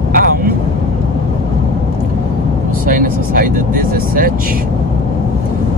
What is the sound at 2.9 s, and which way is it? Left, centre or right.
Speech, right.